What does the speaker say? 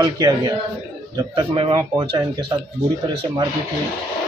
किया गया। जब तक मैं वहाँ पहुँचा, इनके साथ बुरी तरह से मारपीट हुई।